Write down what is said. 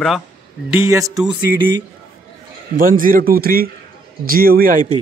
DS2CD1023 GOVIP।